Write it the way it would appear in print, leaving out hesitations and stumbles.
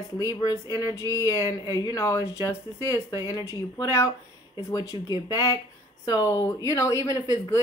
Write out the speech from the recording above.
Libra's energy, and you know, it's justice is the energy you put out is what you get back. So, you know, even if it's good